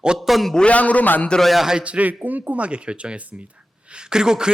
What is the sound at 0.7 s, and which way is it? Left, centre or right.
Speech, left.